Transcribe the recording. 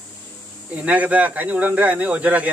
Ina geda kañ udan re ini ojora geya.